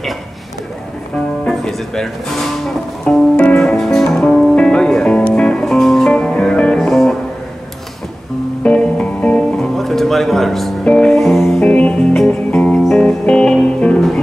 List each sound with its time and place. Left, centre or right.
1.5 s music: centre
3.1 s music: centre
8.6 s music: centre
9.8 s music: centre
11.1 s music: centre
11.6 s music: centre